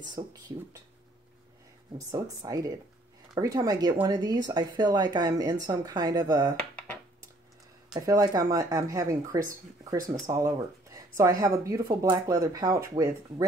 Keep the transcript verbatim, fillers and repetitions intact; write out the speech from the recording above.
It's so cute. I'm so excited. Every time I get one of these, I feel like I'm in some kind of a, I feel like I'm, I'm having Chris, Christmas all over. So I have a beautiful black leather pouch with red.